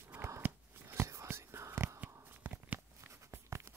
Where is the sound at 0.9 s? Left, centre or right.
Right.